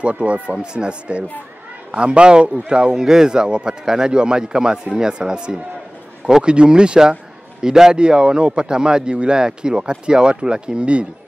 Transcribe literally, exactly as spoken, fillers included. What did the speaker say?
Watu elfu hamsini na sita elfu ambao utaongeza wapatikanaji wa maji kama asilimia thelathini. Kwa hiyo ukijumlisha idadi ya wanaopata maji wilaya ya Kilwa kati ya watu laki mbili.